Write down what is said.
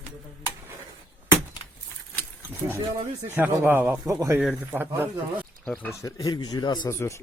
Bir şey alabilirsek. Ya bak bu koyuverdi patlattı. Arkadaşlar el gücüyle asansör.